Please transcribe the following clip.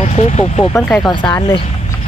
คูโขบๆ ปานไข่ข้าวสารเลย